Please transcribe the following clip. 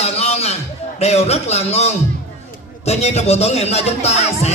Là ngon à, đều rất là ngon. Tuy nhiên trong buổi tối ngày hôm nay chúng ta sẽ